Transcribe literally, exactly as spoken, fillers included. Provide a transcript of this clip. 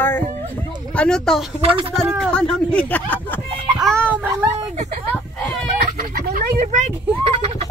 Ano to? Worse than economy. Oh, my legs! My legs are breaking.